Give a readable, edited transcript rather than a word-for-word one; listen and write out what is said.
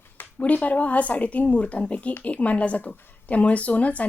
गुढीपाडवा हा 3.5 मुहूर्तांपैकी एक मानला जातो. त्यामुळे सोनं चांदी.